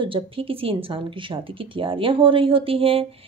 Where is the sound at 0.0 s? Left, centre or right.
Centre.